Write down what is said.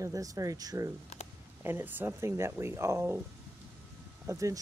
That's very true. And it's something that we all eventually.